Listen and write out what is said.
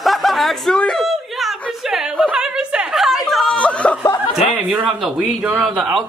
Actually? Yeah, for sure. 100%. Hi, doll. Damn, you don't have no weed, you don't have the alcohol.